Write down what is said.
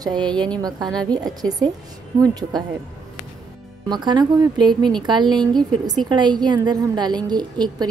चाहिए, यानी मखाना भी अच्छे से भून चुका है। मखाना को भी प्लेट में निकाल लेंगे। फिर उसी कढ़ाई के अंदर हम डालेंगे एक।